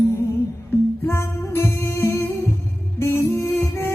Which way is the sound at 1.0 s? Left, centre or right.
Left.